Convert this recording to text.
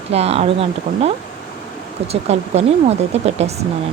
ఇట్లా అడుగంటకుండా కొంచెం కలుపుకొని మూత అయితే పెట్టేస్తున్నానండి.